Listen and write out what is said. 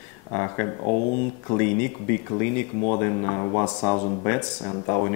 Have own clinic, big clinic, more than 1,000 beds, and our